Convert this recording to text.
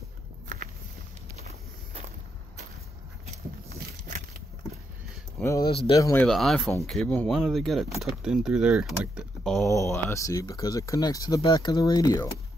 Well, that's definitely the iPhone cable. Why do they get it tucked in through there like that? Oh, I see. Because it connects to the back of the radio.